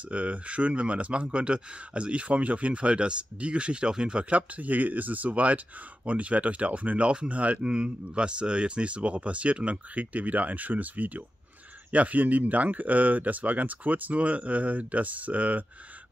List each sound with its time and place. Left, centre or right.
0.1 s speech: right